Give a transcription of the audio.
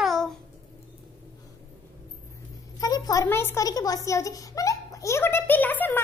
ଆଉ ଖାଲି ଫରମାଇଶ କରିକି ବସି ଯାଉଛି। ମାନେ ଇଏ ଗୋଟେ ପିଲା ସେ।